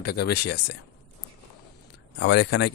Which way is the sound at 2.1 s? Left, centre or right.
Left.